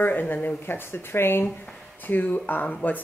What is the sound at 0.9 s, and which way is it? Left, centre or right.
Speech, left.